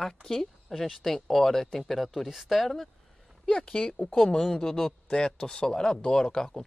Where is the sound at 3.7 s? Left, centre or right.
Centre.